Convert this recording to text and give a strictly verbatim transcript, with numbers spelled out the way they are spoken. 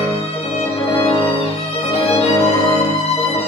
(no speech)